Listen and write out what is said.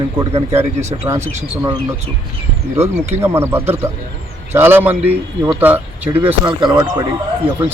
ఇంకోటి కానీ క్యారీ చేసే ట్రాన్సాక్షన్స్ ఉన్న వాళ్ళు ఉండొచ్చు. ఈరోజు ముఖ్యంగా మన భద్రత, చాలామంది యువత చెడు వ్యసనాలకు అలవాటు పడి ఈ అఫెన్స్.